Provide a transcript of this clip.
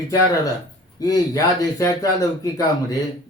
विचार आला की या देशाच्या लौकिकामध्ये.